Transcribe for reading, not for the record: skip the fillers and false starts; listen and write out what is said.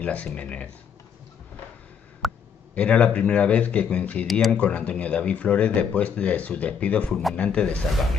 Ximénez. Era la primera vez que coincidían con Antonio David Flores después de su despido fulminante de Sálvame.